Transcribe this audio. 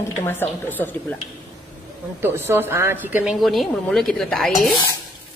Kita masak untuk sos dia pula. Untuk sos chicken mango ni, mula-mula kita letak air.